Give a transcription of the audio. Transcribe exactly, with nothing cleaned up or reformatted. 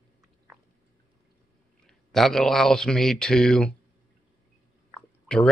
That allows me to